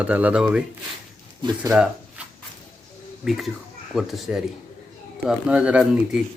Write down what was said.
আলাদাভাবে বেচারা বিক্রি করতেছে আর। তো আপনারা যারা নিতে